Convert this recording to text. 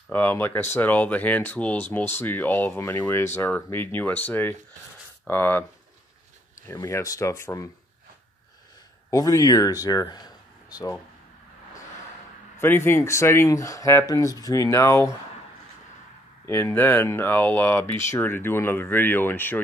Like I said, all the hand tools, mostly all of them anyways, are made in USA. And we have stuff from over the years here. So if anything exciting happens between now and then, I'll be sure to do another video and show